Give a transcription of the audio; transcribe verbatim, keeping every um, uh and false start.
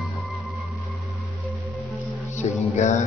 Sehingga.